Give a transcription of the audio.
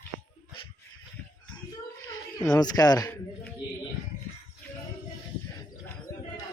नमस्कार.